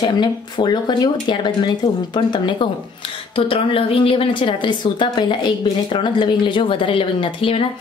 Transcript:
એમને ફોલો કર્યો, ત્યારબાદ મને થયું હું પણ તમને કહું. તો 3 લવિંગ લેવાના છે. રાત્રે સૂતા પહેલાં 1, 2 ને 3 જ લવિંગ લેજો, વધારે લવિંગ નથી લેવાના.